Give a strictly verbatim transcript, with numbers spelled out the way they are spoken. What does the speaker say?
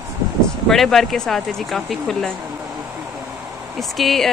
बड़े बर के साथ है जी, काफ़ी खुला है। इसकी।